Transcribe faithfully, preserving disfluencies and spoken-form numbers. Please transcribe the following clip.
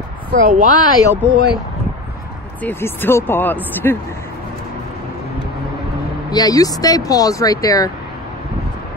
For a while, boy. Let's see if he's still paused. Yeah, you stay paused right there.